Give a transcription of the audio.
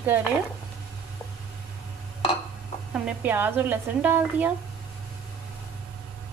कर रहे हैं। हमने प्याज और लहसुन डाल दिया।